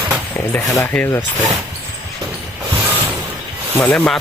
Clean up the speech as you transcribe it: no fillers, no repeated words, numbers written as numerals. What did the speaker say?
এটা হেলা হয়ে যাচ্ছে, মানে।